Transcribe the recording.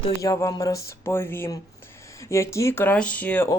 Я вам розповім, які краще.